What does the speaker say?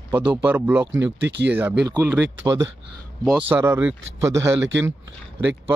पदों पर ब्लॉक नियुक्ति किए जाए। बिल्कुल रिक्त पद, बहुत सारा रिक्त पद है, लेकिन रिक्त पद।